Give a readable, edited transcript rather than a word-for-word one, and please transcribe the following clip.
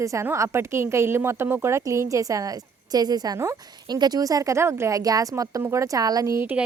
చేశాను. అప్పటికి ఇంకా ఇల్లు మొత్తము కూడా క్లీన్ చేసేసాను. ఇంకా చూసారు కదా, గ్యాస్ మొత్తం కూడా చాలా నీట్గా.